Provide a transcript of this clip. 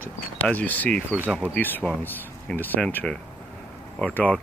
As you see, for example, these ones in the center are dark.